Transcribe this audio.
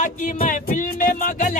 की महफिल में मगन।